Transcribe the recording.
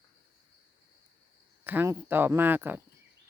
ครั้งต่อมาก็